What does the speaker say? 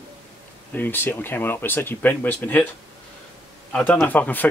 You can see it on camera or not, but it's actually bent where it's been hit. I don't know if I can fix